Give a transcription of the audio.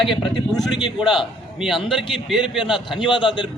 అలాగే ప్రతి పురుషుడికి కూడా మీ అందరికీ పేరు పేరున ధన్యవాదాలు తెలుపు.